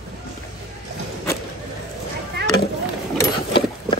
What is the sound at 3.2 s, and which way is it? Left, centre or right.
Sewing machine, centre.